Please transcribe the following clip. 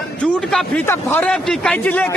झूठ का फीता फरेब की कैंची लेकर।